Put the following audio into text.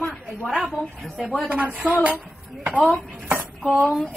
El guarapo se puede tomar solo o con